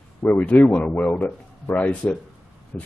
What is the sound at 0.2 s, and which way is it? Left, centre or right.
Speech, left.